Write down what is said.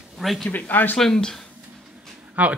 Reykjavik, Iceland. Out of